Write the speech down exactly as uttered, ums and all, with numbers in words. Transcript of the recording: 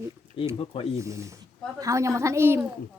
อิ่มเพราะขออิ่มเลยนี่ เฮายังบ่ทันอิ่ม